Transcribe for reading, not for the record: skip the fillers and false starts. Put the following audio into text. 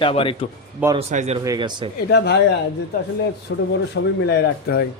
আবার একটু বড় সাইজের হয়ে গেছে। এটা ভাই যেহেতু আসলে ছোট বড় সবই মিলাই রাখতে হয়।